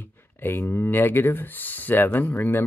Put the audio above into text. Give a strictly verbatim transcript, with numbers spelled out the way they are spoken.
A negative seven. Remember,